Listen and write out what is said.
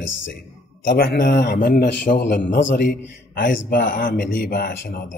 الأساسية. طب إحنا عملنا الشغل النظري، عايز بقى اعمل إيه بقى عشان أقدر؟